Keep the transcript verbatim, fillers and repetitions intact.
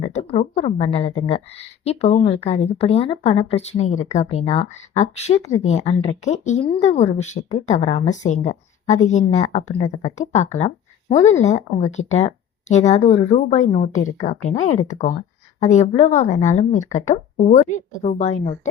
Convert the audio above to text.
ரொம்ப ரொம்ப நல்லதுங்க. இப்போ உங்களுக்கு அதிகப்படியான பண பிரச்சனை இருக்குது அப்படின்னா அக்ஷய திருதியை அன்றைக்கு இந்த ஒரு விஷயத்தை தவறாமல் செய்யுங்க. அது என்ன அப்படின்றத பற்றி பார்க்கலாம். முதல்ல உங்ககிட்ட ஏதாவது ஒரு ரூபாய் நோட்டு இருக்குது அப்படின்னா எடுத்துக்கோங்க. அது எவ்வளோவா வேணாலும் இருக்கட்டும், ஒரு ரூபாய் நோட்டு.